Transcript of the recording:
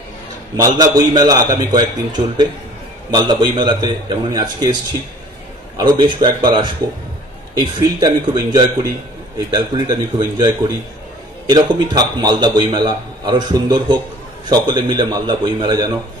মালদা বইমেলা আগামী কয়েকদিন চলবে। মালদা বইমেলাতে যেমন আমি আজকে এসেছি, আরও বেশ কয়েকবার আসবো। এই ফিল্ডটা আমি খুব এনজয় করি, এই ব্যালকনিটা আমি খুব এনজয় করি। এরকমই থাক মালদা বইমেলা, আরও সুন্দর হোক, সকলে মিলে মালদা বইমেলা যেন।